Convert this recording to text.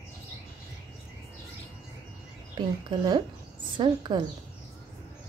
Pink color circle.